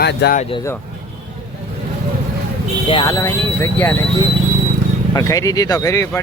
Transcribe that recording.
હા, જાજો જો કે હાલવાની જગ્યા નથી, પણ ખરીદી તો કરવી પડે.